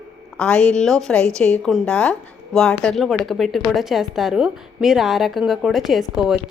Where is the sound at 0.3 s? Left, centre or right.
Centre.